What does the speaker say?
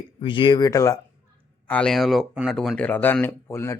విజయవీటల ఆలయంలో ఉన్నటువంటి రథాన్ని పోలినట్టు.